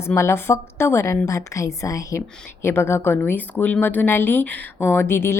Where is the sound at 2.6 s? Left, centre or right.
Left.